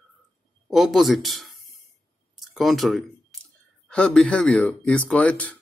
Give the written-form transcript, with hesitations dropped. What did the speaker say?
Opposite, contrary. Her behavior is quite